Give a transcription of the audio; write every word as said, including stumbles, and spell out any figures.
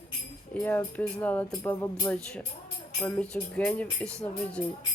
Я впізнала тебе в обличчя, пам'яттю генів і сновидінь.